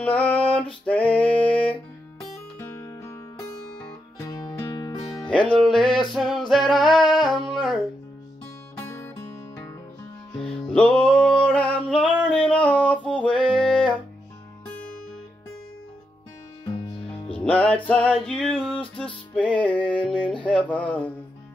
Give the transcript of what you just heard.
Understand. And the lessons that I'm learning, Lord, I'm learning awful well. Those nights I used to spend in heaven.